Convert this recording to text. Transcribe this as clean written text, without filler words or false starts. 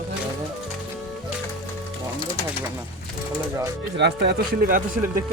বন্ধ থাকবে না, চলো যাওয়া। রাস্তা এত স্লিপ, এত স্লিপ দেখতে।